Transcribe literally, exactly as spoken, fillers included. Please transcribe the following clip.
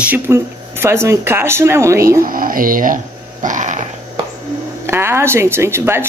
Tipo, faz um encaixe, né, mãe? Ah, é. Pá. Ah, gente, a gente vai.